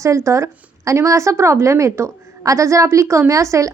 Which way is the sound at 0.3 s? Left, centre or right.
Right.